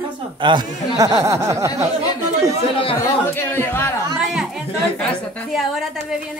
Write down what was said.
Ah. Se lo agarró. Que lo llevara. Vaya, entonces, si ahora tal vez viene.